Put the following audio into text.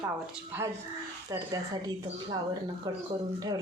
फ्लावरची भाजी. तर त्यासाठी इथं फ्लावरनं कट करून ठेवलं.